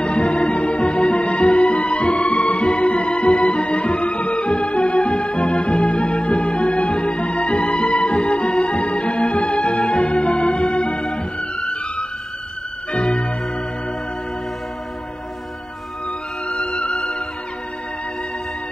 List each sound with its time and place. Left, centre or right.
0.3 s organ: left
0.9 s music: left
1.2 s music: left
2.0 s music: left
2.8 s music: left
4.0 s music: left
4.9 s organ: left
5.9 s music: left
8.7 s music: left
10.6 s music: left
11.5 s music: left
12.9 s organ: left
16.4 s music: left